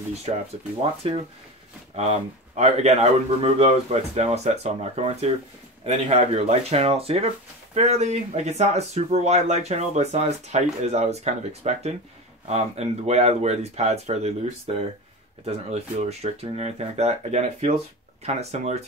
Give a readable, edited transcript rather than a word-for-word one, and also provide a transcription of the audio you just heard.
These straps if you want to. Again, I wouldn't remove those, but it's a demo set, so I'm not going to. And then you have your leg channel. So you have a fairly, like, it's not a super wide leg channel, but it's not as tight as I was kind of expecting. And the way I wear these pads fairly loose, it doesn't really feel restricting or anything like that. Again, it feels kind of similar